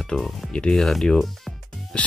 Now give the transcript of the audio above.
Tuh, jadi radio.